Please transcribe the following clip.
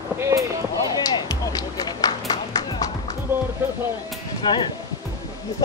2ボール2ストライク。